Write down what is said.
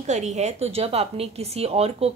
करी है तो जब आपने किसी और को।